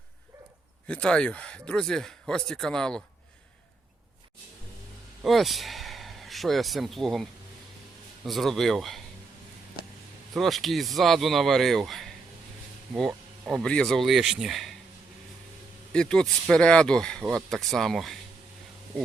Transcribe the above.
Вітаю, друзі, гості каналу. Ось що я з цим плугом зробив. Трошки іззаду наварив, бо обрізав лишнє. І тут спереду, от так само.